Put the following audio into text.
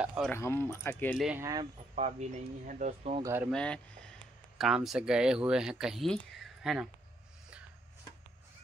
और हम अकेले हैं, पापा भी नहीं हैं दोस्तों, घर में काम से गए हुए हैं कहीं, है ना।